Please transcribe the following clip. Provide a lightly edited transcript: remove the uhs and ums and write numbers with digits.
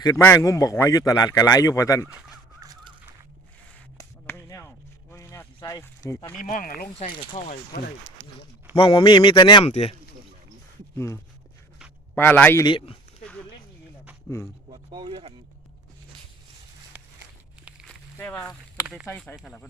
ขึ้นมางุ้มบอกหอยอยู่ตลาดกะหลายอยู่พอท่าน มันบ่มีแนวบ่มีแนวสิใส่ถ้ามีม่องน่ะลงใส่ก็เข้าไปบ่ได้ มองว่ามีแต่แนมติ ปลาหลายอีหลี จะยืนเล่นอีหลีแหละ ขวดเป้าอยู่หัน แต่ว่าเพิ่นไปใส่ใส่สลับเพิ่น